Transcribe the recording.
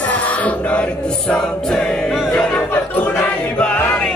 Kung narito something, yan ang patunay. Iba.